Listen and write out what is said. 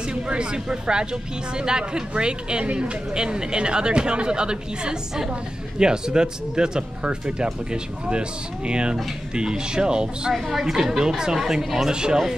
Super, super fragile pieces that could break in other kilns with other pieces. Yeah, so that's a perfect application for this. And the shelves, you can build something on a shelf.